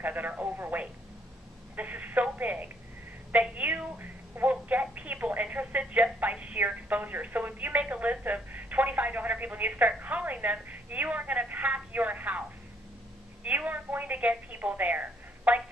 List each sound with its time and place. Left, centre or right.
0.0 s a woman's voice: right